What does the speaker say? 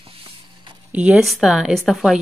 Y esta fue.